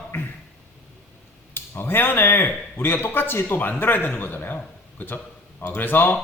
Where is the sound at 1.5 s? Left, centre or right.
Left.